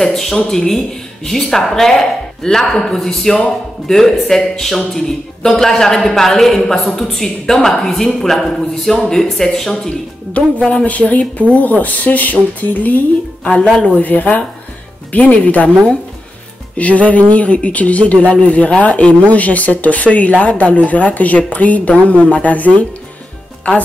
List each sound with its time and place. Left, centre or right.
0.0 s a man's voice: centre
10.3 s speech: left
13.4 s speech: left
16.7 s speech: left